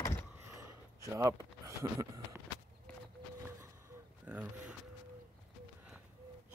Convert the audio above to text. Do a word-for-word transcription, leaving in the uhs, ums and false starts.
Shop. Yeah.